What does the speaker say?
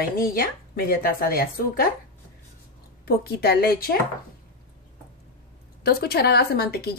Vainilla, media taza de azúcar, poquita leche, 2 cucharadas de mantequilla.